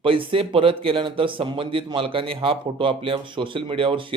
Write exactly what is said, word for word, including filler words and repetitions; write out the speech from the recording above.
पैसे परत केल्यानंतर संबंधित मालकाने हा फोटो आपल्या सोशल मीडियावर शेअर.